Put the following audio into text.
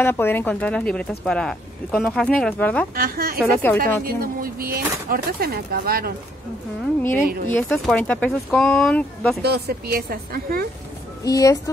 Van a poder encontrar las libretas con hojas negras, ¿verdad? Ajá, solo que ahorita no vendiendo muy bien. Ahorita se me acabaron. Miren, y estas 40 pesos con 12. 12 piezas, ajá. Y estos.